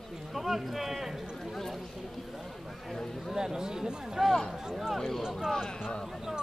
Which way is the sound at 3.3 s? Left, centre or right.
Centre.